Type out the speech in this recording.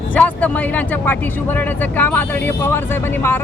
जास्त महिलांच्या पाठीशी उभं राहण्याचं काम आदरणीय पवार साहेबांनी.